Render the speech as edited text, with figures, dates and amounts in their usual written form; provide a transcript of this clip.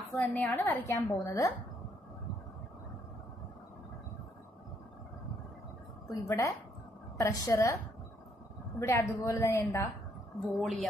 തന്നെയാണ് വരയ്ക്കാൻ പോകുന്നത്. അപ്പൊ ഇവിടെ പ്രഷർ, ഇവിടെ അതുപോലെ തന്നെ എന്താ വോളിയം.